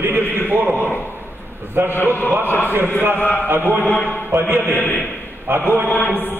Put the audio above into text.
Лидерский форум зажжет в ваших сердцах огонь победы, огонь успеха.